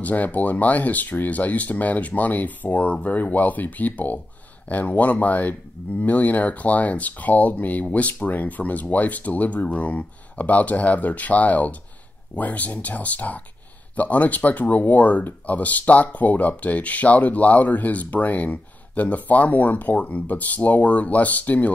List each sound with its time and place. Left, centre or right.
0.0 s speech: left